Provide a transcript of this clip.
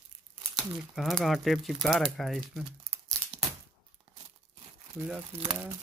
ये कहाँ कहाँ टेप चिपका रखा है इसमें। खुला खुला।